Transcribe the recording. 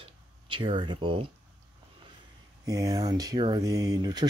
Charitable. And here are the nutrition.